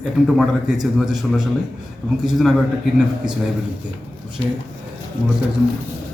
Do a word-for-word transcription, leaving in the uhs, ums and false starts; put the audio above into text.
Attempt to murder খেয়েছে দু হাজার ষোলো সালে এবং কিছুদিন আগে একটা কিডন্যাপ খেয়েছিল এর বিরুদ্ধে। তো সে মূলত একজন।